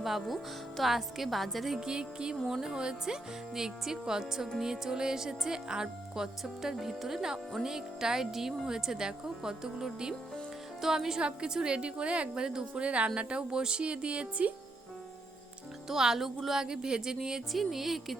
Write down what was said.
বাবু। তো আজকে বাজারে গিয়ে কি মনে হয়েছে দেখছি কচ্ছপ নিয়ে চলে এসেছে। আর কচ্ছপটার ভিতরে না অনেকটাই ডিম হয়েছে, দেখো কতগুলো ডিম। তো আমি সব কিছু রেডি করে একবারে দুপুরে রান্নাটাও বসিয়ে দিয়েছি। তো আলুগুলো আগে ভেজে নিয়েছি, নিয়ে।